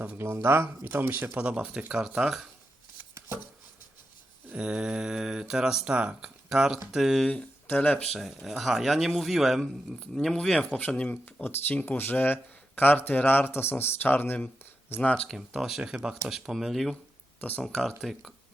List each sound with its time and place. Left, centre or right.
0.4 s speech: right
1.4 s speech: right
4.4 s speech: centre
7.7 s speech: left
8.0 s speech: centre
10.8 s speech: centre
14.6 s a sound: left
15.0 s speech: centre
15.4 s speech: centre
15.8 s speech: centre
16.2 s speech: centre
18.0 s speech: centre